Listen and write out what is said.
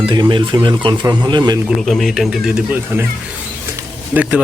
থেকে male female confirm হলে মেলগুলোকে আমি এই ট্যাঙ্কে দিয়ে দিব। এখানে দেখতে।